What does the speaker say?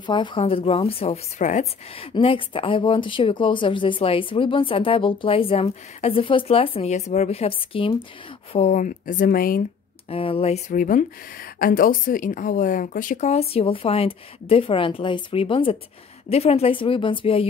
500 grams of threads. Next, I want to show you closer these lace ribbons, and I will place them at the first lesson, yes, where we have scheme for the main lace ribbon. And also in our crochet cards you will find different lace ribbons. That different lace ribbons we are